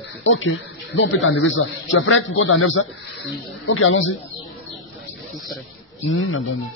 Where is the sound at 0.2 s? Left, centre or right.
Left.